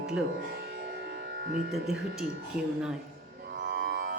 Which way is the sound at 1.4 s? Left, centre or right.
Right.